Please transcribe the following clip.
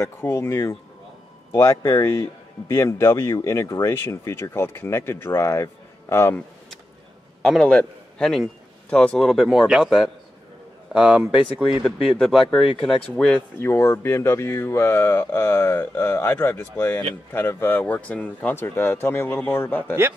A cool new BlackBerry BMW integration feature called ConnectedDrive. I'm going to let Henning tell us a little bit more about that. Basically, the BlackBerry connects with your BMW iDrive display and kind of works in concert. Tell me a little more about that. Yep.